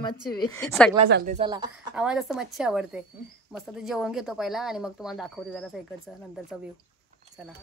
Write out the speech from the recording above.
मच्छी. सगळा चालते. चला, आम्हाला जास्त मच्छी आवडते. मस्त ते जेवण घेतो पहिला आणि मग तुम्हाला दाखवते जरा इकडचं नंतरचा व्ह्यू. चला.